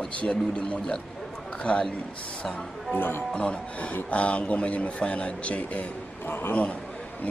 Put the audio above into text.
Kuachia dude moja kali sana. Unaona? Ngoma yenye imefanya na JA. Unaona? Ni